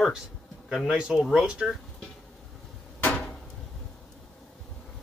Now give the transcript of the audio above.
Works. Got a nice old roaster.